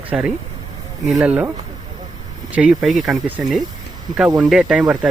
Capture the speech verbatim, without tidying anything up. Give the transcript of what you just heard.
ఒకసారి నీళ్ళల్లో చెయ్యి పైకి కనిపిస్తుంది. ఇంకా one day time పడుతుంది.